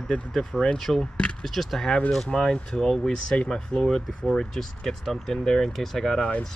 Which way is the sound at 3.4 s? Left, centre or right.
Centre.